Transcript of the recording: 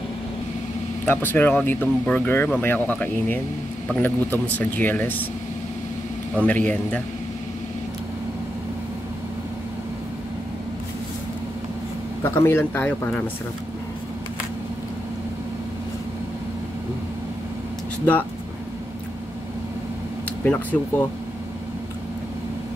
Tapos meron ako dito burger, mamaya ko kakainin pag nagutom sa GLS o merienda. Kakamay lang tayo para masarap. Isda. Pinaksiw ko.